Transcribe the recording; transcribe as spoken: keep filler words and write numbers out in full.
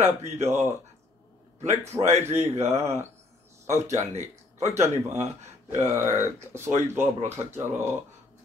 ပြီးတော့ Black Friday ကသောကြာနေ့သောကြာနေ့မှာအဲအစောကြီးသွားပြီးတော့ခါကျတော့။